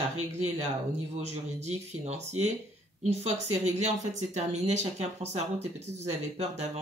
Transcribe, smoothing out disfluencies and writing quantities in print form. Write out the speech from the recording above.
À régler là au niveau juridique, financier. Une fois que c'est réglé, en fait, c'est terminé, chacun prend sa route et peut-être vous avez peur d'avancer.